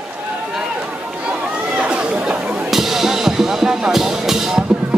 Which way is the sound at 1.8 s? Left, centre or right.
Right.